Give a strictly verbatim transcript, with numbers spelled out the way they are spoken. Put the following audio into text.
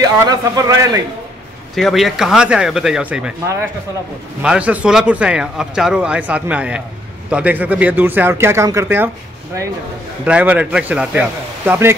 आना सफल रहा या नहीं? ठीक है भैया, कहाँ से आए बताइए आप सही में? महाराष्ट्र सोलापुर। महाराष्ट्र सोलापुर से आए हैं आप, चारों आए साथ में आए हैं। तो आप देख सकते हैं भैया दूर से आए। और क्या काम करते हैं आप? ड्राइविंग करते हैं। ड्राइवर है, ट्रक चलाते हैं आप। तो आपने।